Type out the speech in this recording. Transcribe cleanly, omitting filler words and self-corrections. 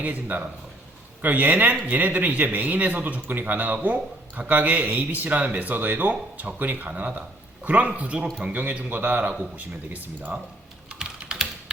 가능해진다라는 거예요. 그럼 얘네들은 이제 메인에서도 접근이 가능하고 각각의 ABC라는 method에도 접근이 가능하다. 그런 구조로 변경해 준 거다라고 보시면 되겠습니다.